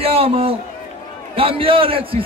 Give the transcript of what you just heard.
Vogliamo cambiare il sistema.